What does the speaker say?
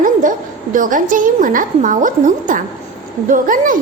आनंद दोघांच्याही मनात मावत नव्हता. दोघांनाही.